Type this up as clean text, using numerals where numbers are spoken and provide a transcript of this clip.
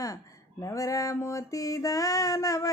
नवरा मोती दानव.